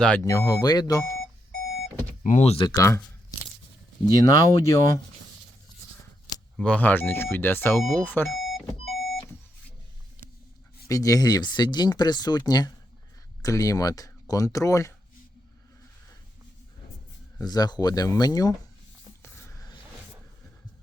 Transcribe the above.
Заднього виду. Музика Dynaudio. В багажничку йде сабвуфер. Підігрів сидінь присутній. Клімат контроль. Заходимо в меню.